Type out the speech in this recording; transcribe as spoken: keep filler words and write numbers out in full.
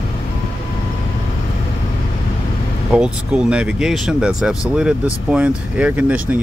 Old school navigation, that's obsolete at this point. Air conditioning.